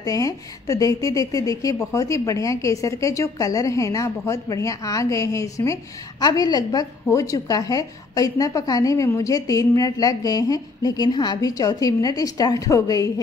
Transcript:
हैं। तो देखते देखते देखिए बहुत ही बढ़िया केसर के जो कलर है ना बहुत बढ़िया आ गए हैं इसमें। अब ये लगभग हो चुका है और इतना पकाने में मुझे 3 मिनट लग गए हैं, लेकिन हाँ अभी चौथी मिनट स्टार्ट हो गई है।